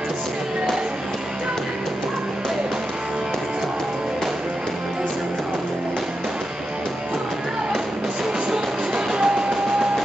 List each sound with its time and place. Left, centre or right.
8.5 s music: centre